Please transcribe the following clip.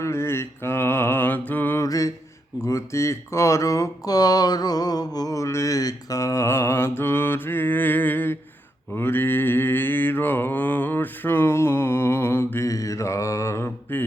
কাঁদরে, গতি করো করো বলে কাঁদরে, হরি রস মদিরা।